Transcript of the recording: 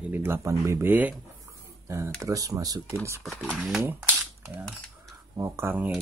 Jadi 8 BB. Nah, terus masukin seperti ini ya. Ngokangnya.